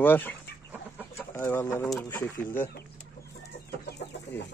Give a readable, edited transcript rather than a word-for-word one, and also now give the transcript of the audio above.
Var. Hayvanlarımız bu şekilde. İyi.